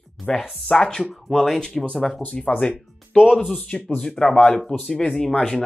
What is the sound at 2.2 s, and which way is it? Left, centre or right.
Speech, left.